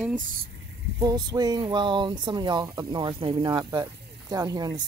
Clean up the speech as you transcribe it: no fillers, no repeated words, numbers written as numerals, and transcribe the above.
In full swing. Well, some of y'all up north, maybe not, but down here in the